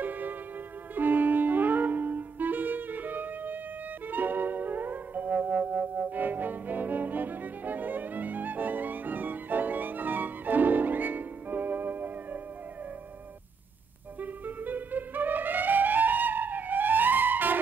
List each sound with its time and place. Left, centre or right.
0.0 s music: right
14.2 s music: right